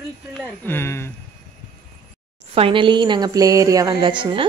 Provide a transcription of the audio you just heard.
Finally நாங்கள் play area வந்தாச்சுங்க.